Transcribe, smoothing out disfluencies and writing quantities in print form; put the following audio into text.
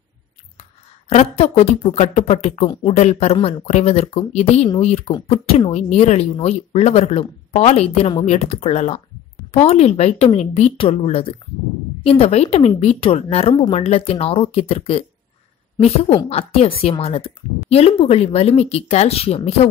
இரத்த கொதிப்பு கட்டுப்பாட்டிற்கும் உடல் பருமன் குறைவதற்கும் இதய நோயிற்கும் புற்றுநோய், நீரிழிவு நோய் உள்ளவர்களும் பாலை தினமும் எடுத்துக்கொள்ளலாம். பாலில் வைட்டமின் B12 உள்ளது. இந்த வைட்டமின் B12 நரம்பு மண்டலத்தின் ஆரோக்கியத்திற்கு மிகவும் அத்தியாவசியமானது. எலும்புகளின் வலிமைக்கு கால்சியம் மிக